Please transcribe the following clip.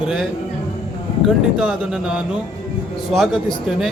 ಖಂಡಿತ ಅದನ್ನು ನಾನು ಸ್ವಾಗತಿಸ್ತೇನೆ.